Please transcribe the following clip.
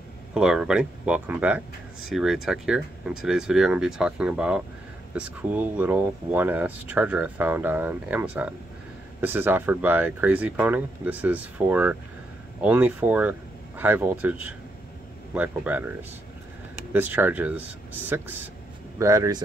Hello everybody, welcome back. C-Ray Tech here. In today's video I'm going to be talking about this cool little 1S charger I found on Amazon. This is offered by Crazepony. This is for only for high voltage LiPo batteries. This charges 6 batteries